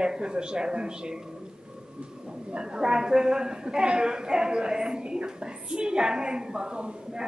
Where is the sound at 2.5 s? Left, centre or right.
Right.